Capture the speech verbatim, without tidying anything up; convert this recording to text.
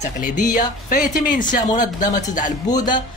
التقليدية، فيتم إنشاء منظمة تدعى البوذا.